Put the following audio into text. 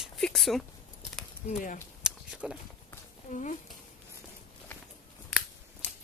Fixu. Nie. Škoda. Mhm.